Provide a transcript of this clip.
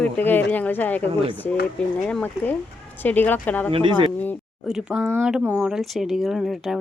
വീട്ടിൽ കയറി ഞങ്ങൾ ചായയൊക്കെ കുടിച്ച് പിന്നെ നമുക്ക് ചെടികളൊക്കെ ഉണ്ട്, അതൊക്കെ വാങ്ങി. ഒരുപാട് മോഡൽ ചെടികളുണ്ട് കേട്ടോ.